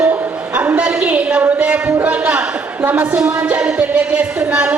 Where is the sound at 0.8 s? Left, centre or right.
Centre.